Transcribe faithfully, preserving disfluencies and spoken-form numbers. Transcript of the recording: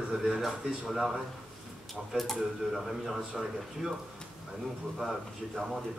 Elles avaient alerté sur l'arrêt en fait, de, de la rémunération à la capture. Ben, nous, on ne pouvait pas budgétairement dépasser.